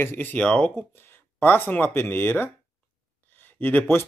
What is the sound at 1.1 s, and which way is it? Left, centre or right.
Speech, left.